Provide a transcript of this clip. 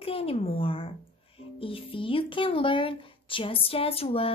Anymore. If you can learn just as well.